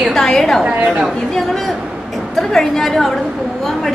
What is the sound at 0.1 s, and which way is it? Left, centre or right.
A woman's voice, centre.